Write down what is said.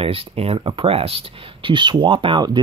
And oppressed to swap out